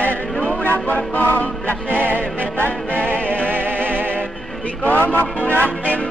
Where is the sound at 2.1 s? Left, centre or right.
Left.